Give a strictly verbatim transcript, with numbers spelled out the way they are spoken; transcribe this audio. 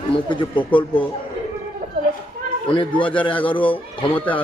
কিছু প্রকল্প উনি দু হাজার এগারো ক্ষমতায়।